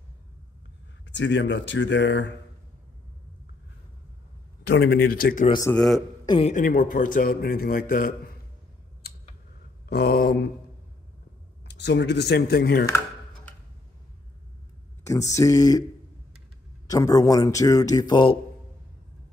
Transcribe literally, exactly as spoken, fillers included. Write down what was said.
You can see the M dot two there. Don't even need to take the rest of the, any, any more parts out, anything like that. Um, so I'm gonna do the same thing here. You can see jumper one and two default.